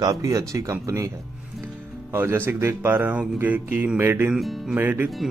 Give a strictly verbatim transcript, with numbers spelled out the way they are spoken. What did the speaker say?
काफ़ी अच्छी कंपनी है। और जैसे कि देख पा रहे होंगे कि made in made in.